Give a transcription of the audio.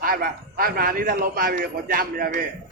พลาดมานี่ถ้าล้มมามีคนย่ำใช่ไหมพี่